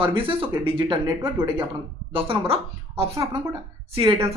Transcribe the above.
Services, okay, digital network, ଯେଉଁଟାକି ଆପଣ 10 number option ଆପଣଙ୍କ କୋଉଟା? C right answer.